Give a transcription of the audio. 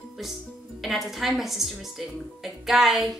And at the time my sister was dating a guy.